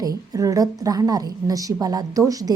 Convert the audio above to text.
रडत राहणारे, नशिबाला दोष देत.